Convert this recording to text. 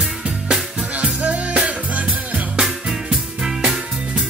What I say right now.